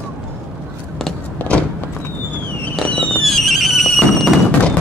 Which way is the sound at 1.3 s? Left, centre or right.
Left.